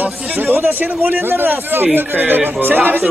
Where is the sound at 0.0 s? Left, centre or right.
Right.